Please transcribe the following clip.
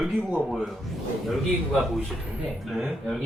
열기구가 보여요. 네, 열기구가 보이실 텐데 네.